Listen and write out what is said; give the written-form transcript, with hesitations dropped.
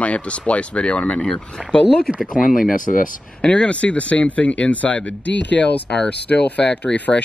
Might have to splice video in a minute here. But look at the cleanliness of this. And you're going to see the same thing inside. The decals are still factory fresh.